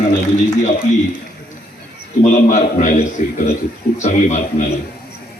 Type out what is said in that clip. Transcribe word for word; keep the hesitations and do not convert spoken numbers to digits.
म्हणजे ही आपली, तुम्हाला मार्क मिळाले असतील कदाचित, खूप चांगले मार्क मिळाले.